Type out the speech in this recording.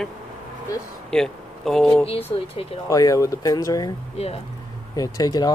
This? Yeah, the whole. You can easily take it off. Oh yeah, with the pins right here? Yeah. Yeah, take it off.